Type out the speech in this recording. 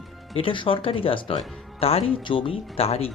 এটা সরকারি গাছ নয়, তারই জমি, তারই।